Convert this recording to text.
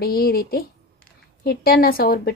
ಈ ರೀತಿ ಹಿಟ್ಟನ್ನು ಸವರ್ಬಿಟ್ಟು.